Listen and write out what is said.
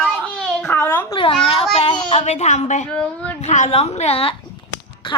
ขาวล้อมเหลืองแล้วเอาไปทำไป ขาวล้อมเหลืองอะ